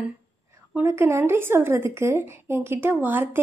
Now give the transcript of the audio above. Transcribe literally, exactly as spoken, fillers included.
உனக்கு நன்றி சொல்கிறதுக்கு என்கிட்ட வார்த்தை.